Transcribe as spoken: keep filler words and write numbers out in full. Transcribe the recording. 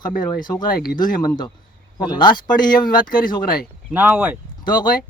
ખબર હોય, છોકરાએ કીધું છે મને તો. કોક લાશ પડી એવી વાત કરી છોકરાએ. ના હોય. તો કોઈ.